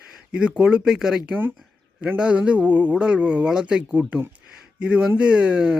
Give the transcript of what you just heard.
இது கொழுப்பை கரைக்கும். ரெண்டாவது வந்து உடல் வளத்தை கூட்டும். இது வந்து.